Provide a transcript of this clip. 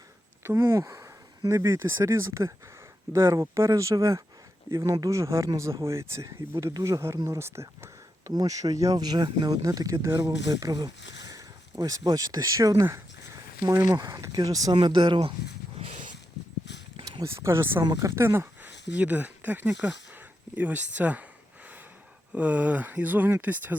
Тому не бійтеся різати, дерево переживе і воно дуже гарно загоїться і буде дуже гарно рости. Тому що я вже не одне таке дерево виправив. Ось бачите, ще одне маємо таке ж саме дерево. Ось така ж сама картина, їде техніка, і ось ця ізогнутість.